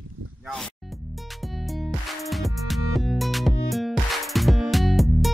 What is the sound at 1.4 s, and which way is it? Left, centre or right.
Music, centre.